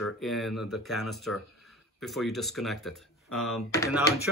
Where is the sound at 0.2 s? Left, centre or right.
Centre.